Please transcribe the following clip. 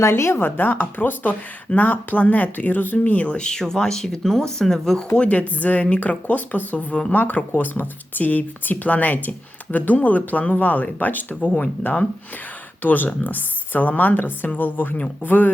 Наліво, да, а просто на планету. І розуміли, що ваші відносини виходять з мікрокосмосу в макрокосмос в цій планеті. Ви думали, планували, бачите, вогонь, да? Тоже у нас саламандра, символ вогню. Ви